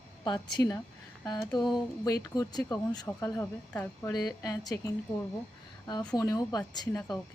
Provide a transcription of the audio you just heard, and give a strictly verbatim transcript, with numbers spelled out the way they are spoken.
পাচ্ছি না। তো ওয়েট করছি কখন সকাল হবে, তারপরে চেক ইন করবো। ফোনেও পাচ্ছি না কাউকে।